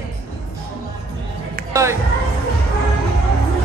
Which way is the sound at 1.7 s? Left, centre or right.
Centre.